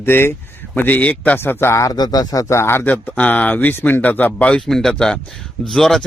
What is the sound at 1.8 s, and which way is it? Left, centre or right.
Speech, left.